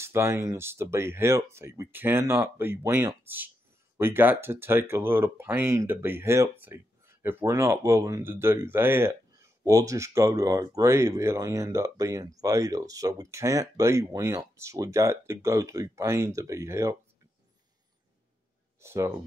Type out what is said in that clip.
Things to be healthy. We cannot be wimps. We got to take a little pain to be healthy. If we're not willing to do that, we'll just go to our grave. It'll end up being fatal. So we can't be wimps. We got to go through pain to be healthy. So.